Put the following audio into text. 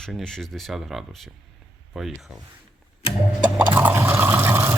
Машині 60 градусів. Поїхали.